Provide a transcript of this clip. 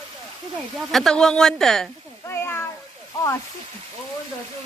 这个也不要。啊，都温温的。对呀，哦，是。温温的就。